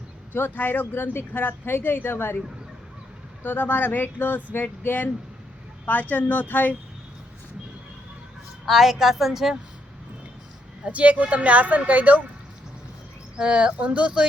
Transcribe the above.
જો થાઇરોઇડ ગ્રંથિ ખરાબ થઈ ગઈ તમારી, તો તમારા weight loss, weight gain, પાચન ન થાય. આ એક આસન છે. હજી એક હું તમને આસન કહી દઉં. ઊંધું સુઈ.